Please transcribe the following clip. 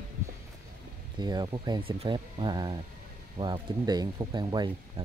Thì Phúc Khang xin phép vào chính điện Phúc Khang quay.